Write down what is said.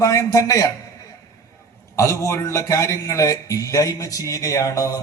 തന്നെയാണ്. അതുപോലുള്ള കാര്യങ്ങളെ ഇല്ലായ്മ ചെയ്യുകയാണ്.